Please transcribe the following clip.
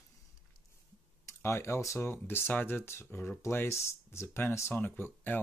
I also decided to replace the Panasonic with